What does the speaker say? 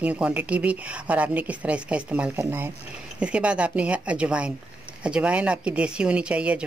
हूँ क्वांटिटी भी और आपने किस तरह इसका इस्तेमाल करना है। इसके बाद आपने है अजवाइन। अजवाइन आपकी देसी होनी चाहिए।